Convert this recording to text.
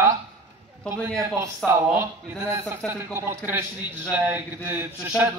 To by nie powstało. Jedyne, co chcę tylko podkreślić, że gdy przyszedłem